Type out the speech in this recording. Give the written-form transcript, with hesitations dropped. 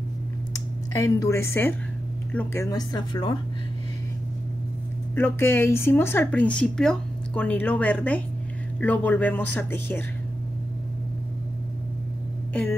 A endurecer lo que es nuestra flor. Lo que hicimos al principio con hilo verde, lo volvemos a tejer.